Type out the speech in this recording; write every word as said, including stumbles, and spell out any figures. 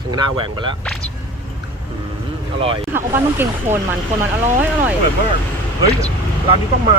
ข้างหน้าแหว่งไปแล้ว อืมอร่อย ค่ะโอป้าต้องกินโคนมันโคนมันอร่อยอร่อย อร่อยมาก เฮ้ย ร้านนี้ต้องมา